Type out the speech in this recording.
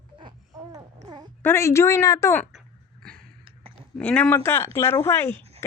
Para i-join nato. Inang magka-klaruhay.